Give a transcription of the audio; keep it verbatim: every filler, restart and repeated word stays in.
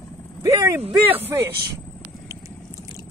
Very big fish.